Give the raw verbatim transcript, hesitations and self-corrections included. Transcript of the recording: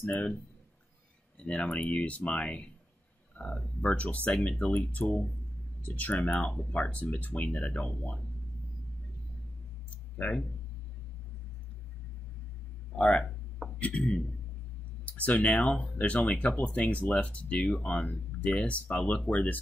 Node, and then I'm gonna use my uh, virtual segment delete tool to trim out the parts in between that I don't want. Okay. All right. So now there's only a couple of things left to do on this. If I look where this